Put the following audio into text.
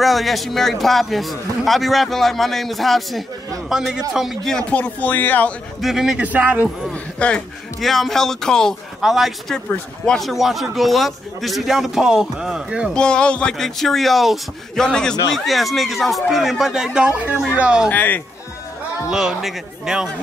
Yeah, she Mary Poppins. I be rapping like my name is Hobson. My nigga told me get him, pull the 40 out. Then the nigga shot him. Hey, yeah, I'm hella cold. I like strippers. Watch her go up. Then she down the pole. Blowing O's like they Cheerios. Y'all niggas weak ass niggas. I'm spitting, but they don't hear me though. Hey, little nigga, now.